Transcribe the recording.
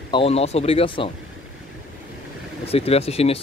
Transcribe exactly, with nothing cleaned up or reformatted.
A nossa obrigação. Você que estiver assistindo esse